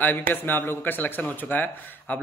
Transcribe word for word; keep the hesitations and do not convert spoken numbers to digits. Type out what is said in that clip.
I B P S में आप लोगों का सिलेक्शन हो चुका है। आप।